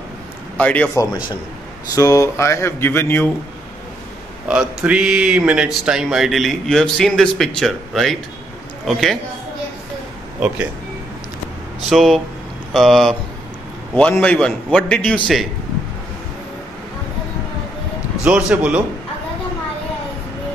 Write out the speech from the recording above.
Idea formation. So I have given you 3 minutes time ideally. You have seen this picture, right? Okay? Yes, sir. Okay. So one by one, what did you say? जोर से बोलो। अगर हमारे eyes में।